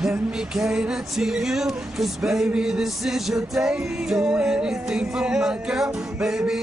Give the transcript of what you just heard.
Let me cater to you, 'cause baby, this is your day. Do anything for my girl, baby.